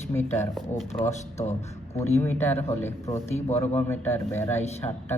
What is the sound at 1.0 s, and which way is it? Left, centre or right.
Speech, left.